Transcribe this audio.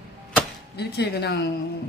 이렇게 그냥.